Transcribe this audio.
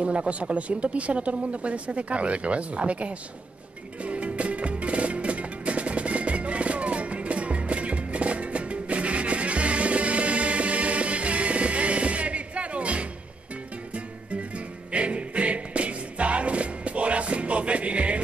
Una cosa, con lo siento, pisa, no todo el mundo puede ser de Cádiz. A ver, ¿de qué va eso? A ver qué es eso. Entrevistaron por asuntos de dinero.